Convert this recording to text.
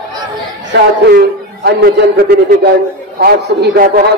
साथ ही अन्य जनप्रतिनिधिगण, आप सभी का बहुत।